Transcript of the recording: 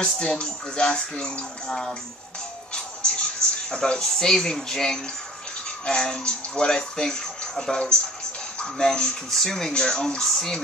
Kristen is asking about saving Jing and what I think about men consuming their own semen.